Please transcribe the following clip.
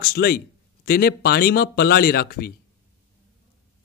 લઈ તેને પાણીમાં પલાળી રાખવી.